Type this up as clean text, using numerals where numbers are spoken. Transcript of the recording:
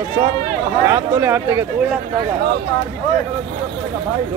দর্শক, গাবতলী হাট থেকে 2 লাখ টাকা।